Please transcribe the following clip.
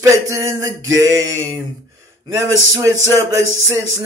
Respected in the game. Never switch up like 6.